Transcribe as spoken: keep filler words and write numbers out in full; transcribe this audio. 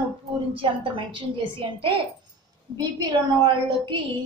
ఉప్పు గురించి అంత మెన్షన్ చేసి అంటే, బీపీలు ఉన్న వాళ్ళకి.